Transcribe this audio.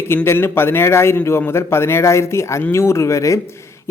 കിൻഡലിന് 17,000 രൂപ മുതൽ 17,500 രൂപ വരെ.